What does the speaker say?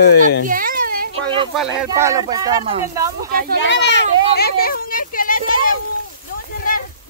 ¿Cuál es el palo, pues, cama? Este es un esqueleto de un.